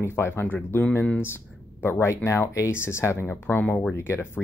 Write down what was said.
2500 lumens, but right now Ace is having a promo where you get a free